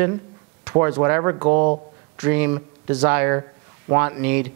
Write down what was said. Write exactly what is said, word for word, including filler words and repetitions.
Towards whatever goal, dream, desire, want, need.